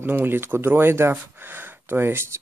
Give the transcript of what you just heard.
Одну улитку дроидов. То есть.